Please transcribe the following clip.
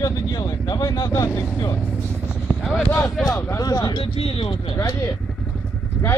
Что ты делаешь? Давай назад и все. Давай назад, Слав, назад. Зацепили уже. Погоди.